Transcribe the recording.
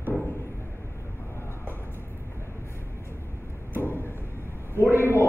41.